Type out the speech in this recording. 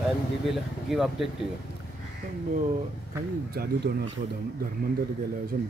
And we will give update to you. काही जादूटोणा अथवा धर्मांतर केलें अशें.